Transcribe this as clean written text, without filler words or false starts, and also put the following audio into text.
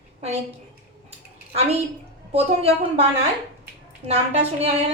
মানে আমি প্রথম যখন বানাই, নামটা শুনে আমি।